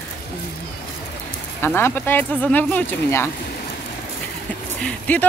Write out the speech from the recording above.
Она пытается занырнуть у меня. Ты